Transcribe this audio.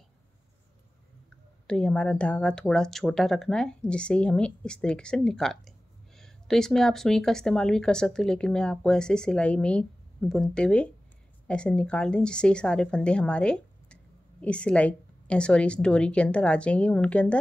तो ये हमारा धागा थोड़ा छोटा रखना है, जिससे ही हमें इस तरीके से निकाल दें। तो इसमें आप सुई का इस्तेमाल भी कर सकते हो, लेकिन मैं आपको ऐसे सिलाई में ही बुनते हुए ऐसे निकाल दें, जिससे ये सारे फंदे हमारे इस सिलाई सॉरी इस डोरी के अंदर आ जाएंगे उनके अंदर।